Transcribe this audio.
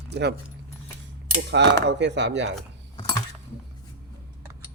นะครับ ลูกค้าเอาแค่3อย่าง